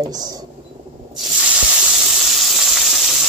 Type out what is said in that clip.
Guys.